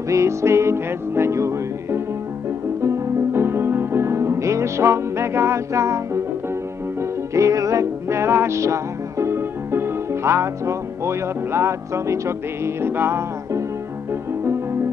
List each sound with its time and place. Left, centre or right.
0.1 s music: right
14.4 s music: right